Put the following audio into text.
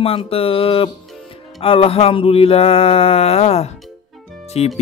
Mantep. Alhamdulillah.